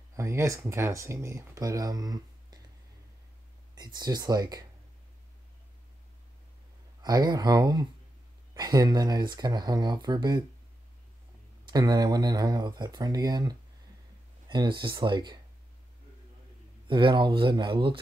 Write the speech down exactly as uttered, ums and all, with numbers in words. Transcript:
Oh, you guys can kinda see me, but, um, it's just like, I got home, and then I just kinda hung out for a bit, and then I went and hung out with that friend again, and it's just like, then all of a sudden I looked